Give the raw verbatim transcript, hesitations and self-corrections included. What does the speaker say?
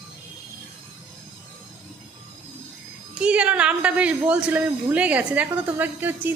কি যেন নামটা বেশ বলছিল, আমি ভুলে গেছি। দেখো তো তোমরা কি কেউ।